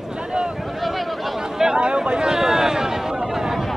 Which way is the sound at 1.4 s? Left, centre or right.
Centre.